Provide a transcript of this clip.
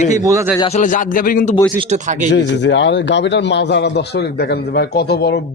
দেখেই বোঝা যায় যে আসলে জাত গাভীর কিন্তু বৈশিষ্ট্য থাকে। জি জি জি। আর গাভীটার মাজারা দর্শক দেখেন যে ভাই কত বড়।